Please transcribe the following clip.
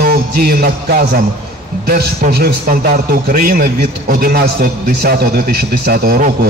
В дію наказом Держспоживстандарту України від 11.10.2010 року.